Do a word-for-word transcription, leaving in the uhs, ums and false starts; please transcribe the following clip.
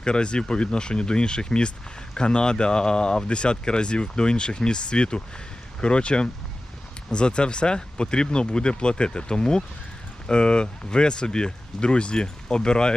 Разів по відношенню до інших міст Канади, а в десятки разів до інших міст світу. Коротше, за це все потрібно буде платити. Тому е, ви собі, друзі, обираєте.